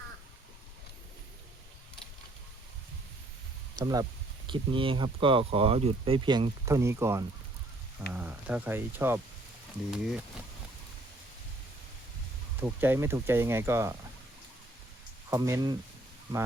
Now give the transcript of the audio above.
สำหรับคลิปนี้ครับก็ขอหยุดไปเพียงเท่านี้ก่อน ถ้าใครชอบหรือ ถูกใจไม่ถูกใจยังไงก็ คอมเมนต์มา